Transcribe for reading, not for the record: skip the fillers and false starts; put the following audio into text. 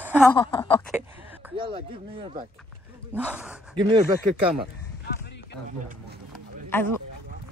Okay. Yalla, give me your back. No. Give me your back your camera. Also.